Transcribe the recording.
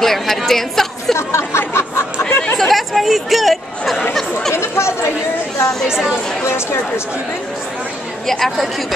Blair how to dance salsa. So that's why he's good. In the pilot that I hear, they say that Blair's character is Cuban. Yeah, Afro-Cuban.